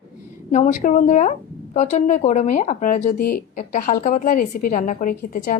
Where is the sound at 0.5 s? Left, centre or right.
Left.